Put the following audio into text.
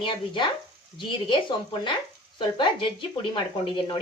ಬೀಜ, ಜೀರಿಗೆ, ಸೊಂಪನ್ನ ಸ್ವಲ್ಪ ಜಜ್ಜಿ ಪುಡಿ ಮಾಡ್ಕೊಂಡಿದ್ದೀನಿ ನೋಡಿ.